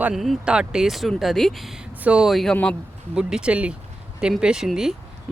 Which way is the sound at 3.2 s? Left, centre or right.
Centre.